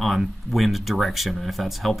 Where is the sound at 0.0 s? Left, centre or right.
Centre.